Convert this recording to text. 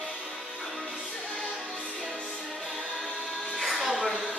Cover.